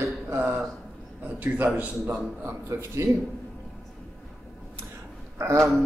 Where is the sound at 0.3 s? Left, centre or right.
Right.